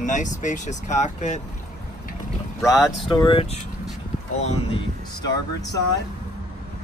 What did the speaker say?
Nice spacious cockpit, rod storage along the starboard side.